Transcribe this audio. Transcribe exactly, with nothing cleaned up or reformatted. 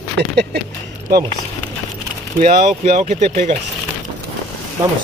Vamos. Cuidado, cuidado que te pegas. Vamos.